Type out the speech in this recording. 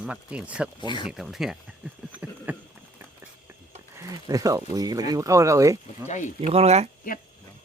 มักจิ้นสักคนนี่ตรงเนี้ย แล้วอุ้ย แล้วกินข้าวแล้วอุ้ย บ่ใจ้ กินข้าวแล้วกะ เก็ด